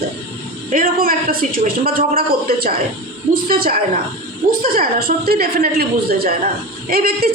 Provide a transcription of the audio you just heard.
এরকম একটা সিচুয়েশন, বা ঝগড়া করতে চায়, বুঝতে চায় না, বুঝতে চায় না, সত্যি ডেফিনেটলি বুঝতে চায় না এই ব্যক্তি।